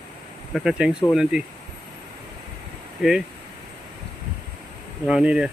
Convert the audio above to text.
Pakai chainsaw nanti. Okey. Nah, ni dia.